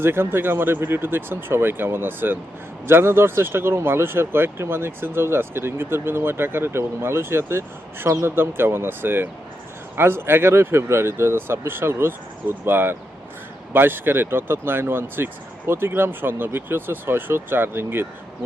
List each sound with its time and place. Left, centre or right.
0.0 s speech: right